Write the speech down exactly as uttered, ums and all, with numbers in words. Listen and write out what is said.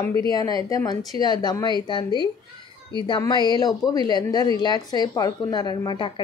బిర్యానీ అయితే మంచిగా దమ్ అవుతుంది. ఈ దమ్ అయ్యేలోపు వీళ్ళందరూ రిలాక్స్ అయ్యి పడుకున్నారనమాట అక్కడ.